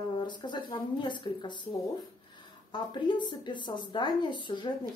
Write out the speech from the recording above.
Рассказать вам несколько слов о принципе создания сюжетных.